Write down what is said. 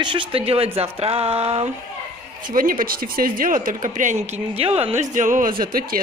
Пишу, что делать завтра. Сегодня почти все сделала, только пряники не делала, но сделала зато тесто.